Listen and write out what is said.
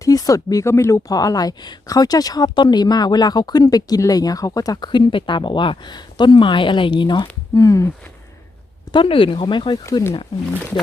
ที่สุดบีก็ไม่รู้เพราะอะไร เขาจะชอบต้นนี้มาก เวลาเขาขึ้นไปกินอะไรเงี้ยเขาก็จะขึ้นไปตามแบบว่า ต้นไม้อะไรอย่างงี้เนาะ ต้นอื่นเขาไม่ค่อยขึ้นอ่ะเดี๋ยว